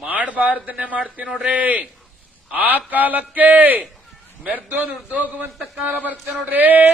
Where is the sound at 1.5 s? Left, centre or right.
Right.